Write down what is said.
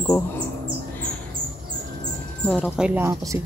Pero kailangan ko siguro.